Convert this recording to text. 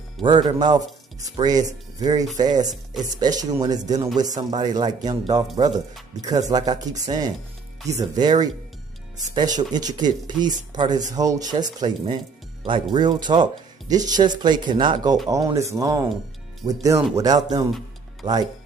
Word of mouth spreads very fast, especially when it's dealing with somebody like Young Dolph Brother. Because like I keep saying, he's a very special, intricate piece, part of his whole chest plate, man. Like, real talk. This chest plate cannot go on this long with them without them, like,